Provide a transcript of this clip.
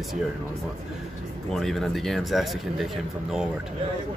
This year, you know, going even in the games last weekend, they came from nowhere to.